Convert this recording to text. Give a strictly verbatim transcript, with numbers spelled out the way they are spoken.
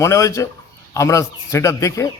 মনে হয়েছে আমরা সেটা দেখে।